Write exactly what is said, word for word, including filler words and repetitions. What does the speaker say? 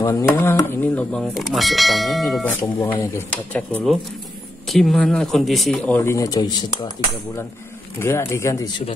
Ini lubang masukannya, ini lubang pembuangannya guys. Kita cek dulu gimana kondisi olinya coy setelah tiga bulan nggak diganti, sudah.